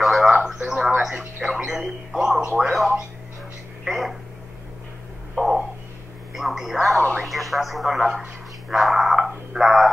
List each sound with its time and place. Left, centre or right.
0.0 s a sound: centre
0.6 s radio: centre
0.8 s radio: centre
1.5 s speech: centre
3.8 s speech: centre
5.3 s a sound: centre
6.3 s speech: centre